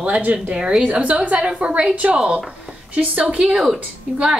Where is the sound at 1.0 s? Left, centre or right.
Right.